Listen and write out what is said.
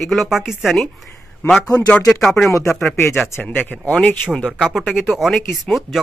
এগুলো পাকিস্তানি মাখন জর্জেট কাপড়ের মধ্যে আপনারা পেয়ে যাচ্ছেন। দেখেন অনেক সুন্দর কাপড়টা, কিন্তু অনেক স্মুথ।